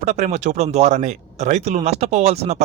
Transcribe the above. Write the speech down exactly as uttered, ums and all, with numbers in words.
ప్రేమ చూపడం ద్వారానే రైతులు నష్టపోవాల్సిన.